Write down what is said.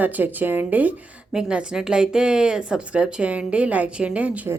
Check చేయండి. మీకు నచ్చినట్లయితే సబ్స్క్రైబ్ చేయండి, లైక్ చేయండి అండ్ షేర్.